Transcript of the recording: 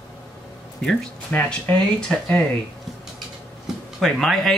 Yours? Match A to A. Wait, my A